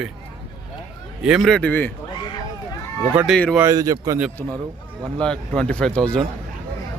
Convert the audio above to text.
ఏం రేట్ ఇవి? 1.25 చెప్పుకొని చెప్తున్నారు. 1,25,000.